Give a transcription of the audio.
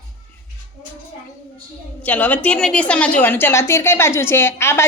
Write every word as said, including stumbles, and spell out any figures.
ચલો, હવે તીરની દિશામાં જોવાનું. ચલો, આ તીર કઈ બાજુ છે? આ બાજુ.